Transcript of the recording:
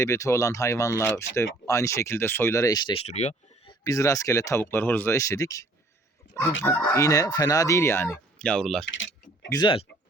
Diyabeti olan hayvanla işte aynı şekilde soyları eşleştiriyor. Biz rastgele tavukları, horozları eşledik. Bu yine fena değil yani yavrular. Güzel.